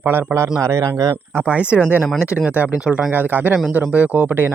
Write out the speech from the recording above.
பலார் பலார்னு அரைகிறாங்க. அப்போ ஐஸ்வர்யா வந்து என்னை மன்னிச்சிடுங்க அப்படின்னு சொல்கிறாங்க. அதுக்கு அபிராமி வந்து ரொம்பவே கோவப்பட்டு என்னை